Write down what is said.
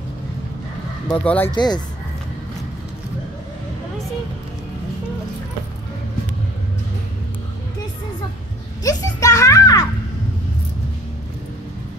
But go like this. Let me see. This is the hat.